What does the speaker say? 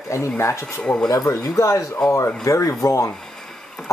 Any matchups or whatever, you guys are very wrong.